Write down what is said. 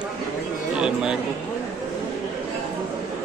ये मैकबुक।